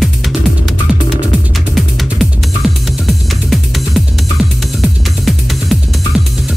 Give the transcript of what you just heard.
(no speech)